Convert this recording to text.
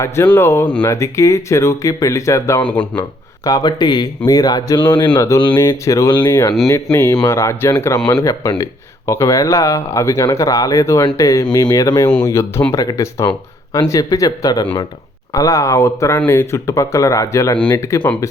రాజ్యంలో నదికి చెరువుకి పెళ్లి చేద్దాం అనుకుంటున్నాం. కాబట్టి మీ రాజ్యంలోని నదుల్ని చెరువుల్ని అన్నిటినీ మా రాజ్యానికి రమ్మని చెప్పండి. ఒకవేళ అవి కనుక రాలేదు అంటే మీ మీద మేము యుద్ధం ప్రకటిస్తాం అని చెప్పి చెప్తాడనమాట. అలా ఆ ఉత్తరాన్ని చుట్టుపక్కల రాజ్యాలన్నిటికీ పంపిస్తాడు.